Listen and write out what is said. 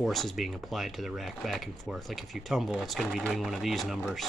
Forces being applied to the rack back and forth. Like if you tumble, it's going to be doing one of these numbers.